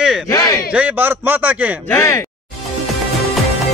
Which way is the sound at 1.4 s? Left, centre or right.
Right.